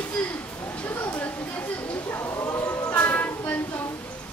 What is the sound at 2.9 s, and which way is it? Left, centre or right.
Music, left.